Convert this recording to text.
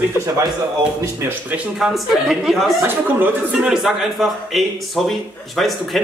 Offensichtlicherweise auch nicht mehr sprechen kannst, kein Handy hast. Manchmal kommen Leute zu mir und ich sag einfach, ey, sorry, ich weiß, du kennst